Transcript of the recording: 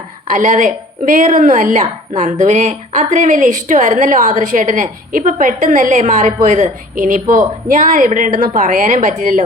അല്ലാതെ വേറൊന്നുമല്ല. നന്ദുവിനെ അത്രയും വലിയ ഇഷ്ടമായിരുന്നല്ലോ ആദർശേട്ടന്. ഇപ്പൊ പെട്ടെന്നല്ലേ മാറിപ്പോയത്. ഇനിയിപ്പോ ഞാൻ ഇവിടെ ഉണ്ടെന്ന് പറയാനും പറ്റില്ലല്ലോ.